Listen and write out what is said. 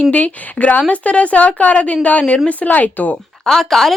ಹಿಂದೆ ಗ್ರಾಮಸ್ಥರ ಸಹಕಾರದಿಂದ ನಿರ್ಮಿಸಲಾಯಿತು. ಆ ಕಾಲದ.